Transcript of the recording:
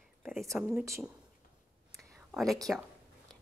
Peraí só um minutinho. Olha aqui, ó.